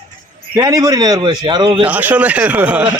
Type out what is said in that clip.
প্যানই পরি না এর বয়সে আর ও আসলে।